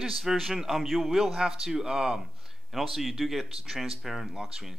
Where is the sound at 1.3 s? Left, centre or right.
Centre.